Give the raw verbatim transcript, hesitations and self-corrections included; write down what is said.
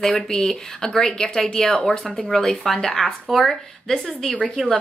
They would be a great gift idea or something really fun to ask for. This is the Ricky Love.